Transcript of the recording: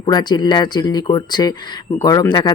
পুরা চিল্লা চিল্লি করছে, গরম দেখা।